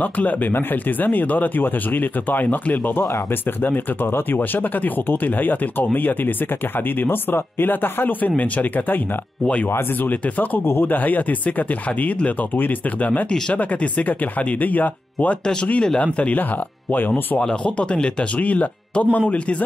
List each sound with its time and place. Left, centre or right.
0.0 s speech: left
3.6 s speech: left
10.0 s speech: left; by 18.1 s centre
18.4 s speech: left